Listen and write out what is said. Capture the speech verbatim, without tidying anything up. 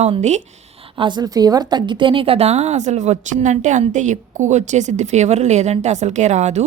ఉంది. అసలు ఫీవర్ తగ్గితేనే కదా, అసలు వచ్చిందంటే అంతే, ఎక్కువగా వచ్చేసిద్ది ఫీవర్, లేదంటే అసలుకే రాదు.